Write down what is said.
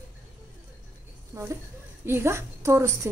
ನೋಡಿ, ಈಗ ತೋರಿಸ್ತೀನಿ.